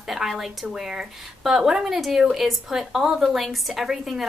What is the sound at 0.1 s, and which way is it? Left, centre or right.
A woman's voice, centre.